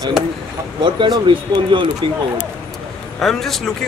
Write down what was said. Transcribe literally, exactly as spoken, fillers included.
And what kind of response you are looking forward? I'm just looking.